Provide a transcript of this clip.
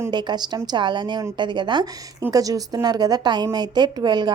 ఉండే కష్టం చాలానే ఉంటుంది కదా. ఇంకా చూస్తున్నారు కదా, టైం అయితే 12.